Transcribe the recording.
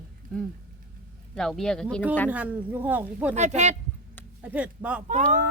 เหล้าเบียร์ก็กินนำกัน เมื่อคืนหันอยู่ห้องเพิ่น ไอ้เพชร ไอ้เพชรบ่ป้า